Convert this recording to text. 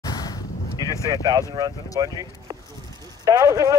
You just say 1,000 runs with the bungee? 1,000.